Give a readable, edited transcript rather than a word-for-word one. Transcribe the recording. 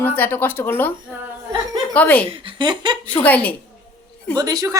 এত কষ্ট করলো কবে শুকাইলে? বৌদি।